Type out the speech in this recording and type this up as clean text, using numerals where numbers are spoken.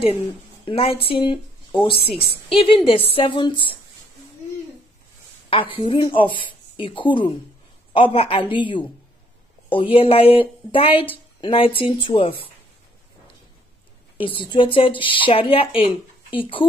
In 1906, even the seventh Akirun of Ikirun, Oba Aliyu Oyelaye, died 1912, instituted Sharia in Ikirun.